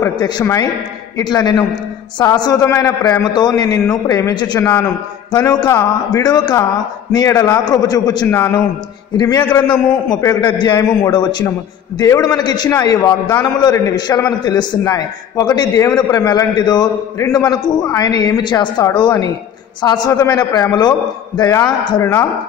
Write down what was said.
ప్రత్యక్షమై ఇట్లా నేను శాశ్వతమైన ప్రేమతో నేను నిన్ను ప్రేమించుచున్నాను కనుక విడువక నీ ఎడల కృప చూపుచున్నాను. యిర్మీయా గ్రంథము 31 అధ్యాయము 3వ వచనము. దేవుడు మనకిచ్చిన ఈ వాగ్దానములో రెండు విషయాలు మనకు తెలుస్తున్నాయి. ఒకటి, దేవుని ప్రేమ ఎలాంటిదో, రెండు, మనకు ఆయన ఏమి చేస్తాడో అని. శాశ్వతమైన ప్రేమలో దయా, కరుణ.